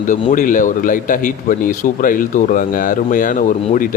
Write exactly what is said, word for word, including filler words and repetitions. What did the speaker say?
இந்த மூடியில் ஒரு லைட்டாக ஹீட் பண்ணி சூப்பராக இழுத்து விட்றாங்க. அருமையான ஒரு மூடி.